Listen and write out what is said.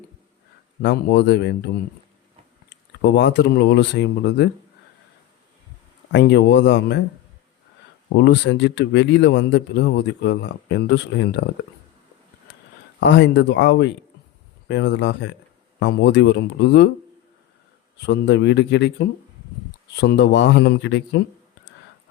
நாம் ஓத வேண்டும். இப்போ பாத்ரூமில் ஒழு செய்யும் பொழுது அங்கே ஓதாமல் ஒழு செஞ்சுட்டு வெளியில் வந்த பிறகு ஓதிக்கொள்ளலாம் என்று சொல்கின்றார்கள். ஆக இந்த துஆவை பேணுதலாக நாம் ஓதி வரும் பொழுது சொந்த வீடு கிடைக்கும், சொந்த வாகனம் கிடைக்கும்.